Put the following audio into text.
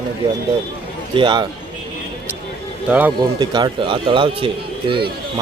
જે અંદર જે આ તળાવ ગોમતી ઘાટ આ તળાવ છે તે.